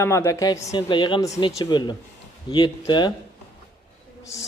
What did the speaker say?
Tenglamada koeffitsiyentlar yig'indisi necha bo'ldi? 7.